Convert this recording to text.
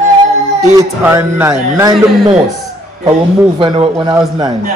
8 or 9. 9 the most. I will move when I was 9.